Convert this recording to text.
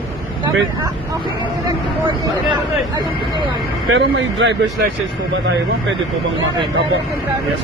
Dapat, okay yung executive order. Alam ko na yun. Pero may driver's license po ba tayo, ma'am? Pwede po bang makita po? Meron, meron. Yes.